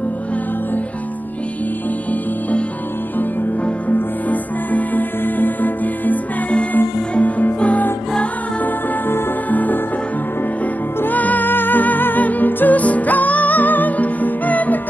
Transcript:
But I'm too strong and